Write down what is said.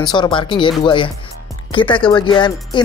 Sensor parking ya, dua ya. Kita ke bagian.